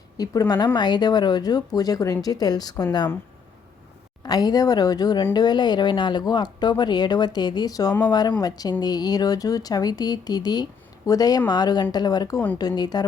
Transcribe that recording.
ఇప్పుడు మనం ఐదవ రోజు పూజ గురించి తెలుసుకుందాం. ఐదవ రోజు 2024 అక్టోబర్ 7వ తేదీ సోమవారం వచ్చింది. ఈరోజు చవితి తిథి ఉదయం 6 గంటల వరకు ఉంటుంది.